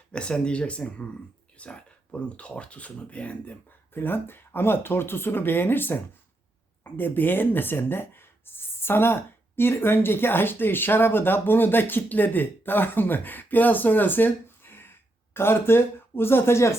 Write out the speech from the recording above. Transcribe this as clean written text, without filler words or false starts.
Ve sen diyeceksin "Güzel, bunun tortusunu beğendim" filan. Ama tortusunu beğenirsen de beğenmesen de sana bir önceki açtığı şarabı da bunu da kitledi. Tamam mı? Biraz sonra sen kartı uzatacaksın.